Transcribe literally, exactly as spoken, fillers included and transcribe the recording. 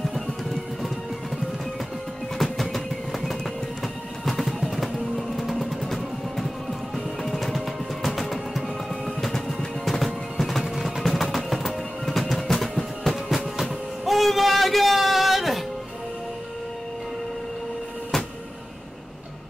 Oh my god!